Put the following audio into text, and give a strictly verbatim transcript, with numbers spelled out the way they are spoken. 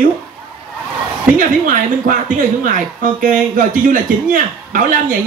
Tiến ra phía ngoài, Minh Khoa tiến ra phía ngoài. Ok, rồi chị Vui là chính nha. Bảo Lam nhẹ.